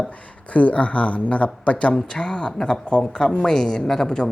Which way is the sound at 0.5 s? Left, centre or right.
Left.